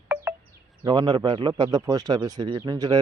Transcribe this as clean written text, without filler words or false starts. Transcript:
గవర్నర్పేటలో పెద్ద post office ఇది. ఇటు నుంచి.